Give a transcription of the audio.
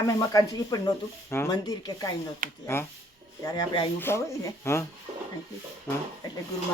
અમે મકાન છે એ પણ નહોતું, મંદિર કે કાંઈ નહોતું ત્યારે. ત્યારે આપણે અહીં ઊભા હોય ને અહીંથી, એટલે ગુરુ.